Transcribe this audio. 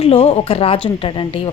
ఊర్లో ఒక రాజు ఉంటాడండి.